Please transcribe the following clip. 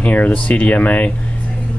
Here, the CDMA.